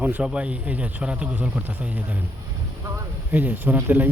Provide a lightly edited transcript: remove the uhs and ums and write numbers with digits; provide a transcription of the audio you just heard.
এখন সবাই এই যে ছড়াতে গোসল করতেছে, এই যে দেখেন, এই যে ছড়াতে।